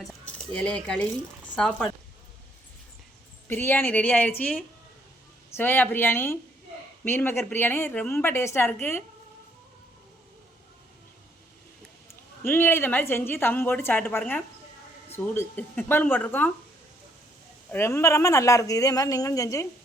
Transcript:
இலையை கழுவி சாப்பாடு பிரியாணி ரெடி ஆயிடுச்சு. Soya biryani, meal maker biryani ரொம்ப டேஸ்ட்டாக இருக்குது. நீங்களே இதை மாதிரி செஞ்சு தம் போட்டு சாப்பிட்டு பாருங்கள். சூடு போட்டிருக்கோம். ரொம்ப ரொம்ப நல்லாயிருக்கு. இதே மாதிரி நீங்களும் செஞ்சு.